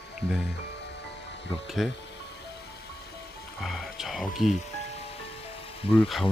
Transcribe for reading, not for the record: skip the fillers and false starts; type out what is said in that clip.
네, 이렇게 저기 물 가운데.